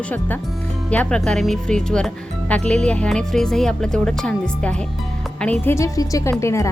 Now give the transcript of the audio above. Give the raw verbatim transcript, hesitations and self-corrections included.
शकता, या प्रकारे मी फ्रीजवर टाकलेली आहे आणि फ्रीजही आपलं तेवढं छान दिसते आहे. आणि इथे जे फ्रीजचे कंटेनर.